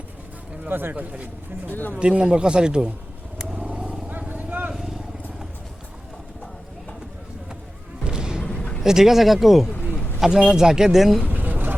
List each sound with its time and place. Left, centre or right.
0.7 s speech: right
0.9 s speech: right
2.0 s a man's voice: right
3.7 s vehicle: right
4.3 s vehicle: right
4.7 s vehicle: centre
8.0 s a sound: centre
8.4 s a sound: left
8.8 s speech: centre
11.3 s a sound: right